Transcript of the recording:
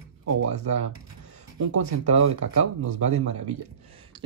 O hasta un concentrado de cacao nos va de maravilla.